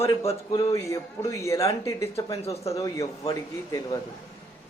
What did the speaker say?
ఎవరి బతుకులు ఎప్పుడు ఎలాంటి డిస్టర్బెన్స్ వస్తుందో ఎవ్వడికి తెలియదు.